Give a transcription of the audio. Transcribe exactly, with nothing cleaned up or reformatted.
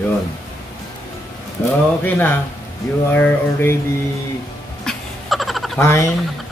Yun. Okay na. You are already fine.